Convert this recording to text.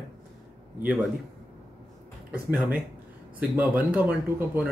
ये वाली, इसमें हमें सिग्मा 1 का 1 2 कंपोनेंट।